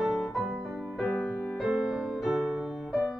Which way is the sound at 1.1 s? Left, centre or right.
Left.